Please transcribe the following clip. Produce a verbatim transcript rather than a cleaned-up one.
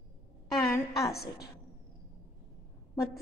and acid.